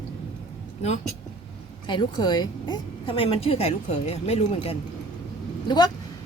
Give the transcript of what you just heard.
เนาะ ไข่ลูกเขย เอ๊ะทำไมมันชื่อไข่ลูกเขยอะไม่รู้เหมือนกัน หรือว่า